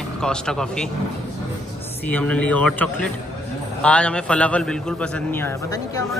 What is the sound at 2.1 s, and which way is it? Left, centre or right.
A man's voice, centre.